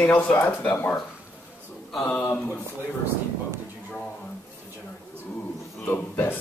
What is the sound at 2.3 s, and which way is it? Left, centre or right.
Speech, left.